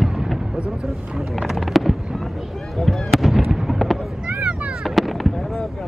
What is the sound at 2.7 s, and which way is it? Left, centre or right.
Fireworks, centre.